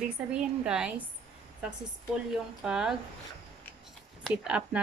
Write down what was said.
Ibig sabihin guys, successful yung pag set up.